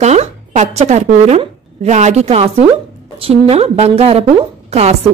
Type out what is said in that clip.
పచ్చ కర్పూరం, రాగి కాసు, చిన్న బంగారపు కాసు.